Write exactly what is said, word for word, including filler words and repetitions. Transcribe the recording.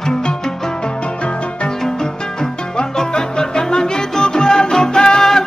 Cuando canto el fandanguito, cuando canto.